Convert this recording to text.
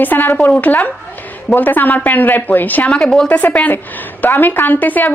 বিছানার উপর উঠলাম, বলতেছে আমার পেন ড্রাইভ কই? সে আমাকে বলতেছে পেন, তো আমি কাঁদতেছি আর।